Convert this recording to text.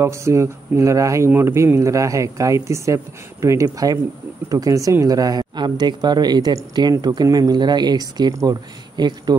Box मिल रहा है, emote भी मिल रहा है। काइती सेप 25 टोकन से मिल रहा है। आप देख पा रहे हो इधर 10 टोकन में मिल रहा है एक स्केटबोर्ड, एक।